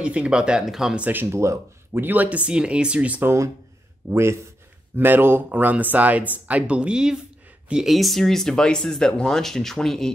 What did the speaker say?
You think about that in the comment section below. Would you like to see an A-series phone with metal around the sides? I believe the A-series devices that launched in 2018